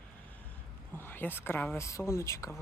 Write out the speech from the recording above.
О, яскраве сонечко.